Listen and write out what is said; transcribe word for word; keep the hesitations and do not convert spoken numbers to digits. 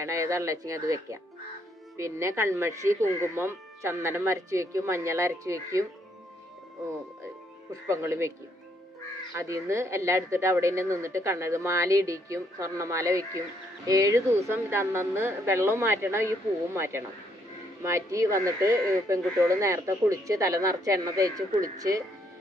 ഏതാ വെച്ചെങ്കിൽ അത് വെക്കാം. പിന്നെ കൺമഷി, കുങ്കുമം, ചന്ദനം അരച്ച് വെക്കും, മഞ്ഞൾ അരച്ച് വെക്കും, പുഷ്പങ്ങളും വെക്കും. അതിൽ നിന്ന് എല്ലാം എടുത്തിട്ട് അവിടെ തന്നെ നിന്നിട്ട് കണ്ണത് മാല ഇടിക്കും, സ്വർണ്ണമാല വെക്കും. ഏഴ് ദിവസം ഇത് അന്നന്ന് വെള്ളവും മാറ്റണം, ഈ പൂവും മാറ്റണം. മാറ്റി വന്നിട്ട് പെൺകുട്ടികൾ നേരത്തെ കുളിച്ച് തല നിറച്ച് എണ്ണ തേച്ച് കുളിച്ച്.